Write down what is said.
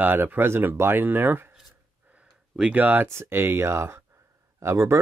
Got President Biden there. We got a Roberto.